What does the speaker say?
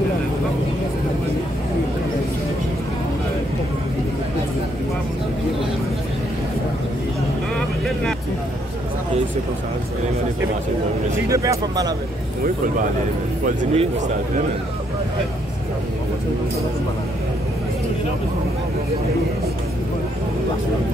E se konsa. Eleman de enfòmasyon fò nou Jij de pè a fò m pale avè l. Wi, fò l pale. Fò l di men konsta l fè menm.